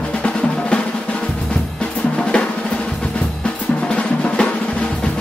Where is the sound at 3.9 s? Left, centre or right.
Centre.